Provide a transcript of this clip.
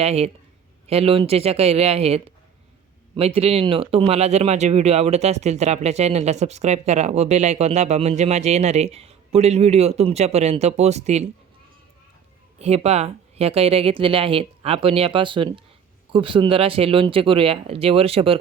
आहेत. ह्या लोणचेच्या कैऱ्या आहेत. मैत्रिणींनो, तुम्हाला जर माझे व्हिडिओ आवडत असतील तर आपल्या चॅनलला सबस्क्राईब करा व बेल आयकॉन दाबा, म्हणजे माझे येणारे पुढील व्हिडिओ तुमच्यापर्यंत पोहोचतील. हे पहा, ह्या कैऱ्या घेतलेल्या आहेत. आपण यापासून खूप सुंदर असे लोणचे करूया, जे वर्षभर.